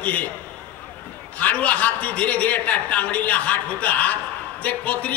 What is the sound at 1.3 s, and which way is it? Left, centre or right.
A man's voice, left.